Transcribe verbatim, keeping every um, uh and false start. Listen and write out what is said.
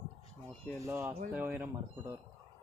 Mostly ಎಲ್ಲೋ ಆಸ್ಪತ್ರೆ ಹೋಗಿರೋ ಮರ್ತ್ಬಿಟ್ಟವ್ರು.